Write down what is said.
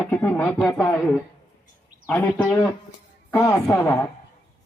किती महत्वाचा आहे आणि तो का असावा.